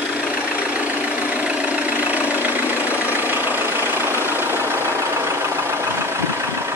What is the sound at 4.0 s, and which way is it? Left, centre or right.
Vehicle, right.